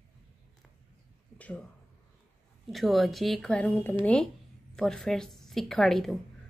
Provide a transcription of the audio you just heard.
જો, હજી એકવાર હું તમને પરફેક્ટ શીખવાડી દઉં.